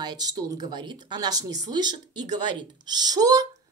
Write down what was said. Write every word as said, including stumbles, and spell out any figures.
Что он говорит, она ж не слышит и говорит: «Шо?»